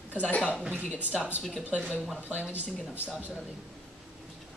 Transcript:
Because I thought when we could get stops, we could play the way we want to play, and we just didn't get enough stops early.